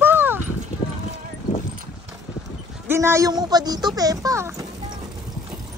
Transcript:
Dinayo mo pa dito, Pepa.